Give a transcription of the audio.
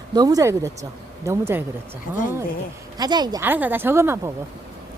너무 잘 그렸죠? 너무 잘 그렸죠? 가자, 이제. 이렇게. 가자, 이제. 알아서 나 저것만 보고.